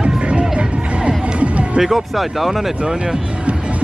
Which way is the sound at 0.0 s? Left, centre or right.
Right.